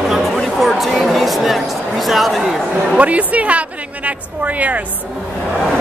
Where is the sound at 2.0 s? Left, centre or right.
Centre.